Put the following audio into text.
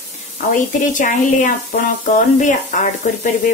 ଆଉ ଏଇଥିରେ ଚାହିଁଲେ ଆପଣ କର୍ନ ବି ଆଡ୍ କରିପାରିବେ।